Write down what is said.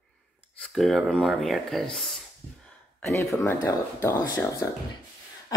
Scoot it over more over here because I need to put my doll shelves up.